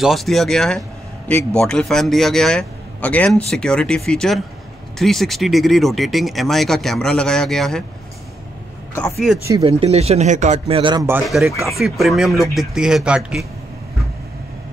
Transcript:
Exhaust दिया गया है, एक बॉटल फैन दिया गया है। Again security feature, 360 degree rotating MI का कैमरा लगाया गया है। काफ़ी अच्छी वेंटिलेशन है कार्ट में। अगर हम बात करें, काफ़ी प्रीमियम लुक दिखती है कार्ट की।